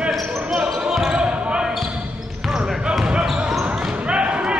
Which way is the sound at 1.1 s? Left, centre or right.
Right.